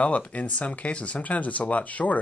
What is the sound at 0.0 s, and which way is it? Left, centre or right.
Speech, left.